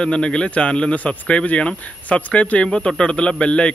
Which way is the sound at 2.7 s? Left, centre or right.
Centre.